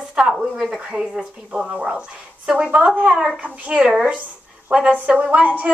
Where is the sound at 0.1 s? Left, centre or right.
Centre.